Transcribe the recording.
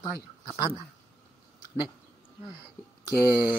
Το Άγιο, τα πάντα. Ναι. Και